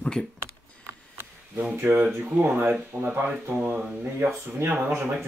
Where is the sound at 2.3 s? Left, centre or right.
Right.